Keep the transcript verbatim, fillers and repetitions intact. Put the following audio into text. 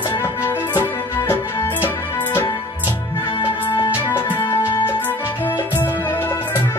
(no speech)